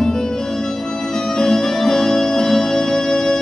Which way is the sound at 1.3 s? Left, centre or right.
Centre.